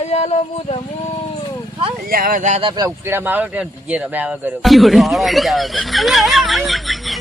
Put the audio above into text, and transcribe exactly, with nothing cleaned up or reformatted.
આલો, હું રમું. એટલે હવે દાદા પેલા ઉકેડા મારો ત્યાં ડીજે રમ્યા વગર. દોડો આમ જાવ વગર.